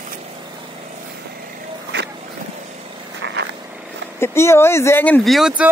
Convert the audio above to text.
Hiti oi jeng in view chu.